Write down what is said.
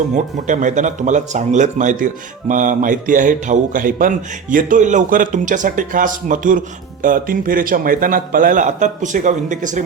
मोठमोठ्या मैदानात तुम्हाला चांगलंच माहिती आहे, ठाऊक आहे. पण येतोय लवकर तुमच्यासाठी खास मथुर तीन फेरेच्या मैदानात पळायला. आताच पुसेगाव हिंदकेसरी.